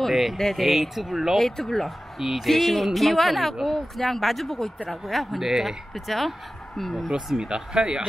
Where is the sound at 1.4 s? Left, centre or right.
Centre.